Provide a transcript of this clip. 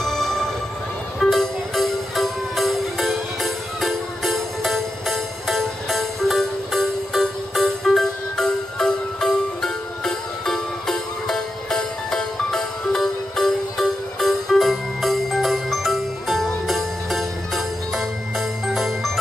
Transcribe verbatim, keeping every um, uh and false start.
(no speech)